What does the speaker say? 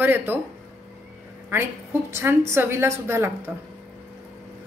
येतो आणि खूप छान चवीला सुद्धा लागतं.